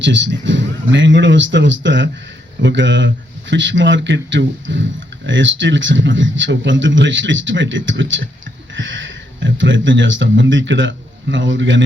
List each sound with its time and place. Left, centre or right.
0.0 s speech: right